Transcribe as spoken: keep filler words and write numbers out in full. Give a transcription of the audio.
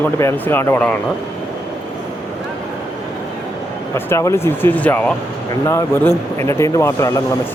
കൊണ്ട് പേരൻസ് കാണേണ്ട പടമാണ്. ഫസ്റ്റ് ഹാഫിൽ ചിരിച്ച് ചിരിച്ചാവാം, എന്നാൽ വെറും എന്റർടൈൻമെൻറ്റ് മാത്രമല്ല, നല്ല.